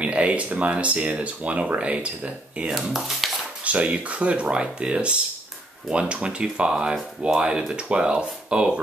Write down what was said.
A to the minus n is 1 over a to the m. So you could write this 125 y to the 12th over